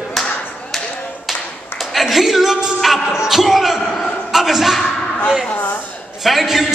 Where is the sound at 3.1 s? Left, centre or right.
Centre.